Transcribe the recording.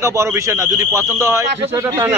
বড় বিষয় না, যদি পছন্দ হয়। বিষয়টা তা না।